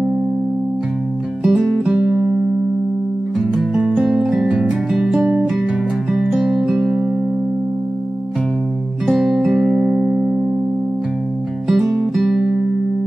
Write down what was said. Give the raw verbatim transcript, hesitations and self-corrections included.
(no speech)